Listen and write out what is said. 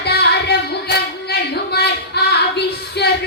മുഖങ്ങളുമായി ആ.